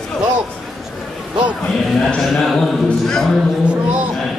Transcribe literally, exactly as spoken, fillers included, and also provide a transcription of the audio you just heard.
Low. Low. And match on mat one was Connor Moore.